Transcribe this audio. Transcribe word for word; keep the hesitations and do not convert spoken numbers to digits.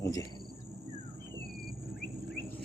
এই যে।